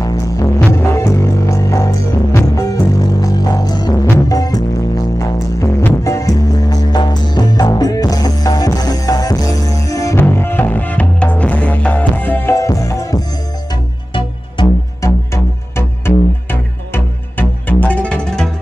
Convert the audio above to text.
(no speech)